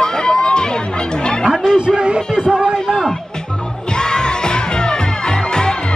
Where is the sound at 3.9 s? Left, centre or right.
Left.